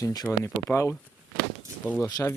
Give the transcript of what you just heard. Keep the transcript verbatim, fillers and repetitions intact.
Нічого не попав. Павло ще.